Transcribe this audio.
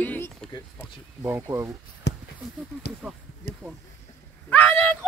Ok, c'est parti. Bon, quoi vous? Deux fois. Deux fois.